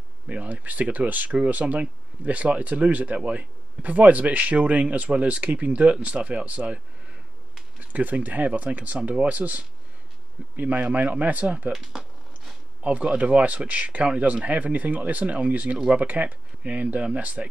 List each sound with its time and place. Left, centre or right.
0.3 s speech: right
7.9 s speech: right
11.7 s speech: centre
12.8 s speech: right